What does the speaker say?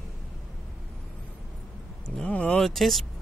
No, it tastes